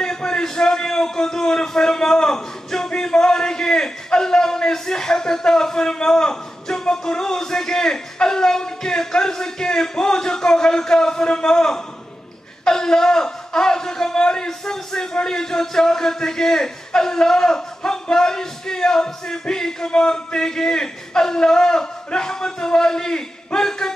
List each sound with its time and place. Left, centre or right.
0.0 s a man's voice: left
3.0 s a sound: left
4.7 s a man's voice: centre
19.9 s a man's voice: left